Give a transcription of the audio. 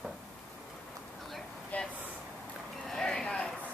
Alert? Yes. Very nice.